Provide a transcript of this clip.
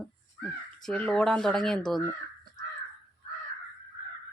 ചെള്ള് ഓടാൻ തുടങ്ങിയെന്ന് തോന്നുന്നു.